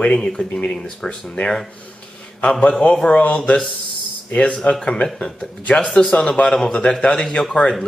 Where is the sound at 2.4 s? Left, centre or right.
Left.